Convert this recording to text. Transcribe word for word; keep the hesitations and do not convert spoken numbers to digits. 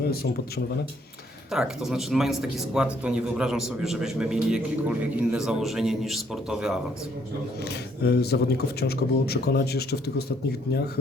Są podtrzymywane? Tak, to znaczy mając taki skład, to nie wyobrażam sobie, żebyśmy mieli jakiekolwiek inne założenie niż sportowy awans. Zawodników ciężko było przekonać jeszcze w tych ostatnich dniach.